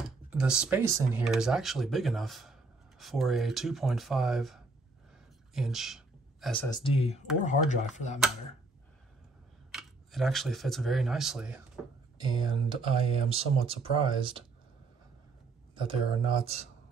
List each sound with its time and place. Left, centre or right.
0.3 s speech: centre
5.5 s a sound: centre
6.7 s speech: centre
9.7 s speech: centre
12.3 s speech: centre
15.7 s speech: centre